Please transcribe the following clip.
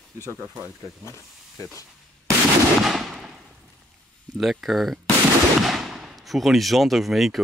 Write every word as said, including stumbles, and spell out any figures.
Hier zou ik even uitkijken, man. Gids. Lekker. Ik voel gewoon die zand over me heen komen.